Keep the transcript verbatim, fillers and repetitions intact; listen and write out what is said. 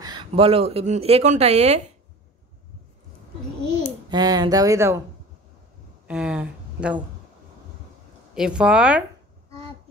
বলো, এ কোনটা? এ। হ্যাঁ, দাও, এ দাও। হ্যাঁ, দাও। A for.